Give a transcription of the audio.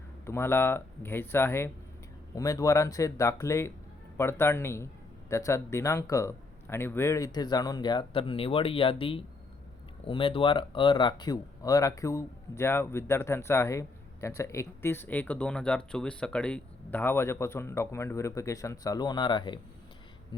तुम्हाला घ्यायचं आहे. उमेदवारांचे दाखले पडताळणी, त्याचा दिनांक आणि वेळ इथे जाणून घ्या. तर निवड यादी उमेदवार अराखीव, अराखीव ज्या विद्यार्थ्यांचा आहे त्यांचं 31/1/2024 सकाळी 10 वाजेपासून डॉक्युमेंट व्हेरिफिकेशन चालू होणार आहे.